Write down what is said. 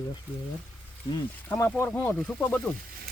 વસ્તુ યાર. આમાં પોર શું હતું? સુપર બધું.